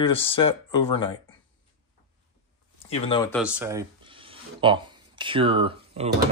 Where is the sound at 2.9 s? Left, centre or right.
Centre.